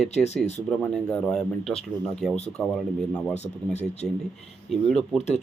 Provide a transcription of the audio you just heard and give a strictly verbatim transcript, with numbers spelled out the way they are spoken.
చేసి సుబ్రహ్మణ్యం గారు I'm interested, నాకు ఈ హౌస్ కావాలని మీరు నా వాట్సాప్కి మెసేజ్ చేయండి. ఈ వీడియో పూర్తిగా.